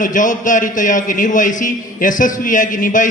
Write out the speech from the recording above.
ಜವಾಬ್ದಾರಿಯುತವಾಗಿ ನಿರ್ವಹಿಸಿ ಯಶಸ್ವಿಯಾಗಿ ನಿಭಾಯಿಸಿ.